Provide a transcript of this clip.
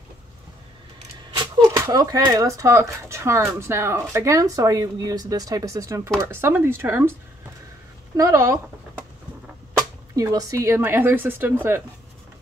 Whew, okay, let's talk charms now. Again, so I use this type of system for some of these charms. Not all. You will see in my other systems that